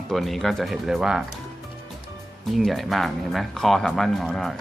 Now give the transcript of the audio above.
ตัวนี้ก็จะเห็นเลยว่า ยิ่งใหญ่มากเห็นไหมคอสามารถงอได้